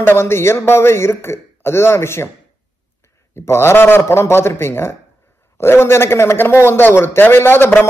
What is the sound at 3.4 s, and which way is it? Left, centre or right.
A man's voice, left.